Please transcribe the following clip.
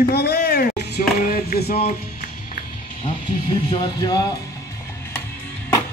Bravo! Sur le ledge, descente. Un petit flip sur la pira.